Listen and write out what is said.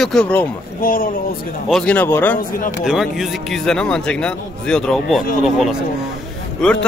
Ko'proqmi? Bor, ozgina. Ozgina bor, a? Ozgina bor. Demak, 100-200 dan ham anchagina ziyodroq bor, xudo xolasa. O'rta.